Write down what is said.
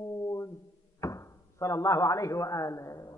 صلى الله عليه وآله.